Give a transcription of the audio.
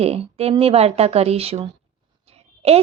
તેમની વાર્તા કરીશું. એ.